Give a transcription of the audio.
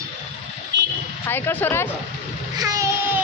हाय कर स्वराज.